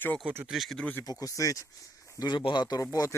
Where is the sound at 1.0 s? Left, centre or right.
Left.